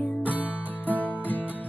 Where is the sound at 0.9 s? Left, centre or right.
Left.